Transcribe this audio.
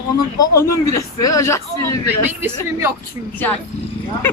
Onun birası, o Jasmine'in birası. Benim ismim yok çünkü.